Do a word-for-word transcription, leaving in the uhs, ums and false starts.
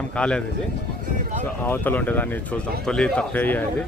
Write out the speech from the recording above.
కాలేదు ఇది. సో అవతల ఉండేదాన్ని చూద్దాం. తొలి తప్పేయ ఇది.